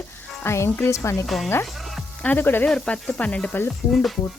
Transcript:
Increase பண்ணிக்கோங்க. அது கூடவே ஒரு 10-12 பல் பூண்டு போட்டு.